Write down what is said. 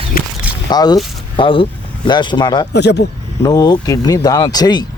ఆగు ఆగు, లాస్ట్ మాట. చెప్పు. నువ్వు కిడ్నీ దానం చెయ్యి.